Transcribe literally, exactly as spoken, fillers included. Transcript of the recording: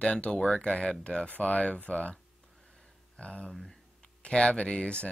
Dental work. I had uh, five uh, um, cavities.